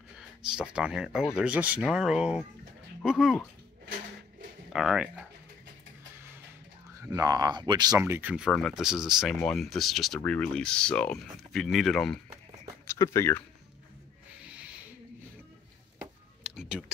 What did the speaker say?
Stuff down here. Oh, there's a Snarl. Woohoo! All right. Nah, which somebody confirmed that this is the same one. This is just a re-release, so if you needed them, it's a good figure. Duke.